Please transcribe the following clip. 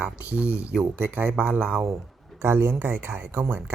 ที่อยู่ใกล้ๆบ้านเรา การเลี้ยงไก่ไข่ก็เหมือน